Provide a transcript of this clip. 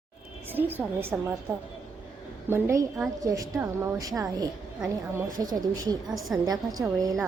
श्री स्वामी समर्थ. मंडळी, आज ज्येष्ठ अमावस्या आहे आणि अमावस्येच्या दिवशी आज संध्याकाळच्या वेळेला.